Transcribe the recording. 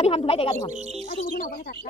अभी हम धुलाई देगा अभी हम।